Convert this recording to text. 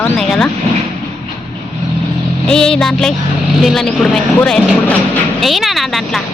ఉన్నాయి కదా. ఏ దాంట్లో దీనిలో ఇప్పుడు మేము కూర వేసుకుంటాం. వేయినా నా దాంట్లో.